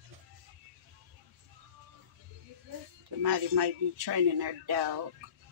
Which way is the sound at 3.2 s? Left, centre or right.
Right.